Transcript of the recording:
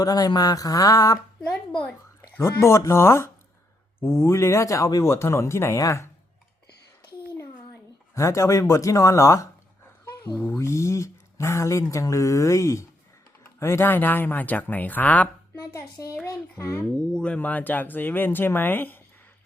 รถอะไรมาครับ รถบด รถบดเหรออุ้ยเลยน่าจะเอาไปบดถนนที่ไหนอะ ที่นอน ฮะจะเอาไปบดที่นอนเหรออุ้ยน่าเล่นจังเลยเฮ้ยได้มาจากไหนครับ มาจากเซเว่นครับ โอ้ได้มาจากเซเว่นใช่ไหม